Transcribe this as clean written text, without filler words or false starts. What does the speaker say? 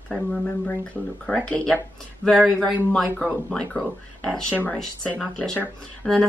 If I'm remembering correctly. Yep, very, very micro shimmer, I should say, not glitter. And then I